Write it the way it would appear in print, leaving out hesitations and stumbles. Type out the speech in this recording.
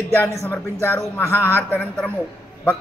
నైవేద్యాన్ని సమర్పించారు. మహాహారతి అనంతరము.